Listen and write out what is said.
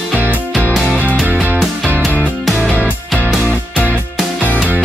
(no speech)